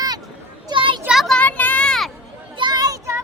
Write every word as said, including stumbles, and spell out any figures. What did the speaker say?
Jay Jagannath, Jay.